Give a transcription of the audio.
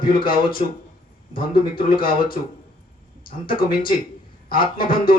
సభ్యులు కావచ్చు, బంధుమిత్రులు కావచ్చు, అంతకు మించి ఆత్మబంధువులు.